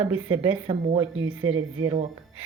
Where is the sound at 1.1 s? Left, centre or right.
Right.